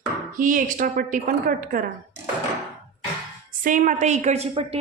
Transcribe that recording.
ही extra पट्टी पण cut करा. सेम आता इकडची पट्टी.